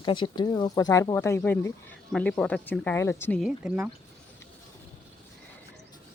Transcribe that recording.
చెట్టు ఒక్కోసారి పూత అయిపోయింది, మళ్ళీ పూత వచ్చింది, కాయలు వచ్చినాయి, తిన్నాం.